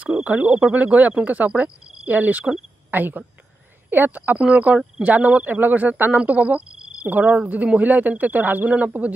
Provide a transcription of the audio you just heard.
কৰি ওপৰ ফালে গৈ আপোনালোকে চাব পাৰে, ইয়াৰ লিষ্টখন আহি গ'ল। ইয়াত আপোনালোকৰ যাৰ নামত এপ্লাই কৰিছে তাৰ নামটো পাব। ঘৰৰ যদি মহিলা হয় তেন্তে তেওঁৰ হাজবেণ্ডৰ নাম পাব।